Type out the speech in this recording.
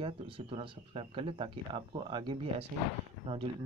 तो इसे तुरंत सब्सक्राइब कर ले ताकि आपको आगे भी ऐसे ही।